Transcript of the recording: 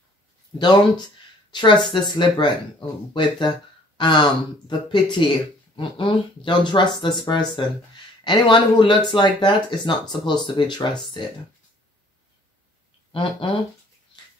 Don't trust this Libran with the pity. Don't trust this person. Anyone who looks like that is not supposed to be trusted.